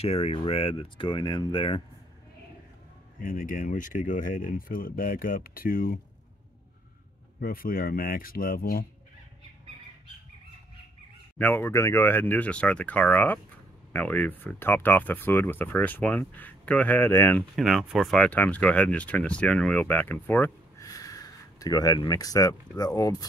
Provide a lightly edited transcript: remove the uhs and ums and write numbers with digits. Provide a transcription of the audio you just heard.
Cherry red that's going in there. And again, we're just going to go ahead and fill it back up to roughly our max level. Now what we're going to go ahead and do is just start the car up. Now we've topped off the fluid with the first one. Go ahead and, 4 or 5 times, go ahead and just turn the steering wheel back and forth to go ahead and mix up the old